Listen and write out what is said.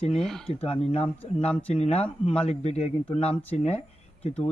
চিনি, কিন্তু আমি নাম চিনি না। মালিক বেরিয়ে কিন্তু নাম চিনে, কিন্তু।